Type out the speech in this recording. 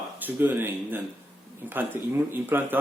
주변에 있는 임플란트와.